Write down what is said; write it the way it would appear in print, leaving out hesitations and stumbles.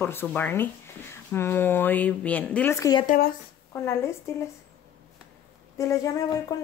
Por su Barney. Muy bien. Diles que ya te vas con la Liz, diles. Diles, ya me voy con